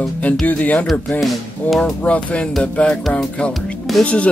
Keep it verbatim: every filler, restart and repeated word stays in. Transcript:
and do the underpainting or rough in the background colors. This is a